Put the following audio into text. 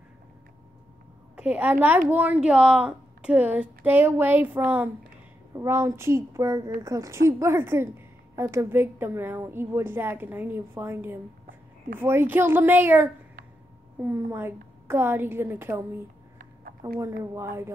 Okay, and I warned y'all to stay away from around Cheeseburger, because Cheeseburger is a victim now. Evil Zack, and I need to find him before he kills the mayor. Oh my god, he's gonna kill me. I wonder why though.